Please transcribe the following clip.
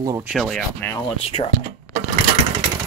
A little chilly out now. Let's try.